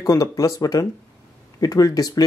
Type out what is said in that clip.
Click on the plus button. It will display